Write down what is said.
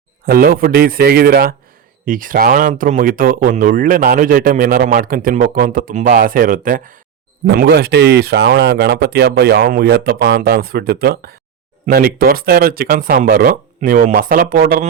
Hello ಫುಡ್ಡೀಸ್, ಹೇಗಿದ್ದೀರಾ? ಈಗ ಶ್ರಾವಣ ಅಂತೂ ಮುಗೀತು. ಒಂದು ಒಳ್ಳೆ non veg item ಏನಾರ ಮಾಡ್ಕೊಂಡು ತಿನ್ಬೇಕು ಅಂತ ತುಂಬ ಆಸೆ ಇರುತ್ತೆ. ನಮಗೂ ಅಷ್ಟೇ, ಈ ಶ್ರಾವಣ ಗಣಪತಿ ಹಬ್ಬ ಯಾವ ಮುಗಿಯತ್ತಪ್ಪ ಅಂತ ಅನ್ಸ್ಬಿಟ್ಟಿತ್ತು. ನಾನೀಗ ತೋರಿಸ್ತಾ ಇರೋ ಚಿಕನ್ ಸಾಂಬಾರು, ನೀವು ಮಸಾಲ ಪೌಡರ್ನ.